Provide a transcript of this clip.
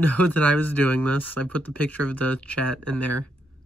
Know that I was doing this. I put the picture of the chat in there.